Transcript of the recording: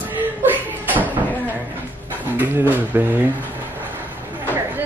Look at her. Get it, babe.